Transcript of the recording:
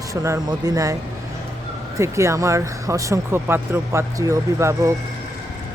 সোনার মদিনায় থেকে আমার অসংখ্য পাত্র পাত্রী, অভিভাবক।